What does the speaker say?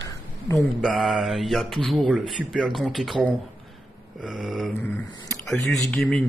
Donc il y a toujours le super grand écran Asus Gaming.